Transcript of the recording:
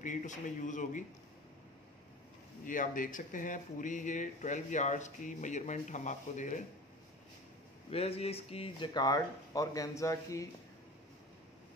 Pleat उसमें use होगी। ये आप देख सकते हैं पूरी ये 12 यार्ड्स की मेजरमेंट हम आपको दे रहे हैं। वेज ये इसकी जकार्ड और गेंजा की।